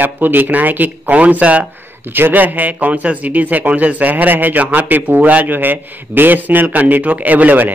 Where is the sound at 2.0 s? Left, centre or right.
Right.